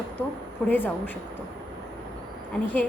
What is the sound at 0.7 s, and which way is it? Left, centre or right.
Speech, centre.